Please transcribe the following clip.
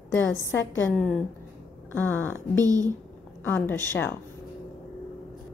The second bee on the shelf.